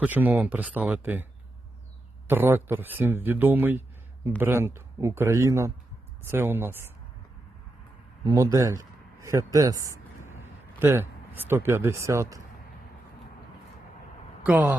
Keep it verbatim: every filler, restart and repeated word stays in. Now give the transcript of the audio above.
Хочемо вам представити трактор всім відомий, бренд Україна. Це у нас модель H T S T сто п'ятдесят К.